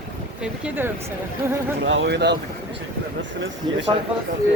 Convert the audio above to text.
Tebrik ediyorum seni. Bravo'yu da aldık. Teşekkürler. Nasılsınız? Yeni sayfa.